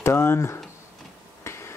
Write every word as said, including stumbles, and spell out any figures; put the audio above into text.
Done.